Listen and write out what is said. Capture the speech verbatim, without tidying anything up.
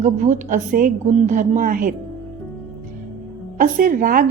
अंगभूत असे गुणधर्म आहेत. असे राग.